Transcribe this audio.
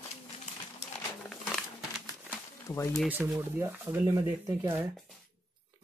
तो भाई ये इसे मोड़ दिया। अगले में देखते हैं क्या है।